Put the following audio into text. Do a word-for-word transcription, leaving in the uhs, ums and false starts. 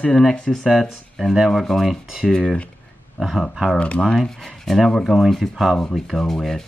Do the next two sets, and then we're going to uh, Power of Mind, and then we're going to probably go with.